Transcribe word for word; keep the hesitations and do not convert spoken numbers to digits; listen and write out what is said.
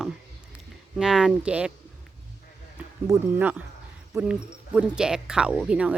งานแจก บุญเนาะ บุญบุญแจกเขาพี่น้อง.